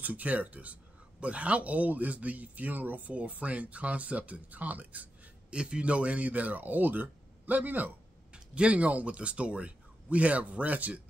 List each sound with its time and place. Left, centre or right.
0.0 s a man's voice: right
5.5 s a man's voice: right
8.3 s speech: right